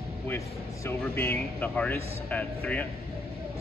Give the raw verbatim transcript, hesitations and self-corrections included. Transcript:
With silver being the hardest at three.